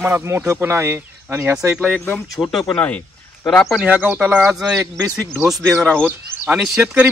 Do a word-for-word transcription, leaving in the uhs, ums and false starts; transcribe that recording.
प्रमाणात मोठं पण आहे आणि ह्या साईडला एकदम छोटं पण आहे. तर आपण ह्या गवताला आज एक बेसिक डोस देणार आहोत आणि शेतकरी.